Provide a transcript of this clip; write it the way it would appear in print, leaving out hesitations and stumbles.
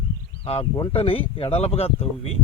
ఆ గుంటని ఎడల్పుగా తవ్వి.